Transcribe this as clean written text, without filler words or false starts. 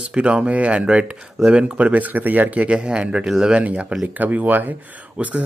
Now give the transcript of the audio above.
ROM है, Android 11 पर base करके तैयार किया गया है। एंड्रॉइड 11 यहाँ पर लिखा भी हुआ है। उसके।